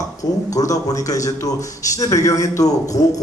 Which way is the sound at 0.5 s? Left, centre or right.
Left.